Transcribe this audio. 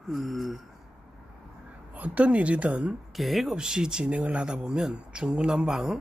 어떤 일이든 계획 없이 진행을 하다 보면 중구난방.